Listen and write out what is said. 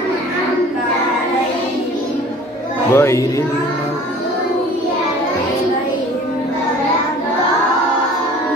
Ghairil.